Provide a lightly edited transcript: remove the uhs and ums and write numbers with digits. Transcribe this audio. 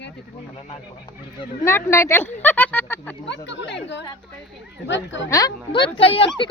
नाक नाही त्याला. हा? बदक एक.